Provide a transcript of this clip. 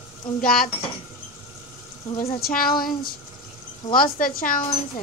And got, it was a challenge. I lost that challenge.